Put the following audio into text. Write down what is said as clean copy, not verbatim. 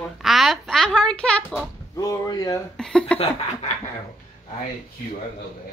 I've heard a couple. Gloria. I ain't cute, I know that.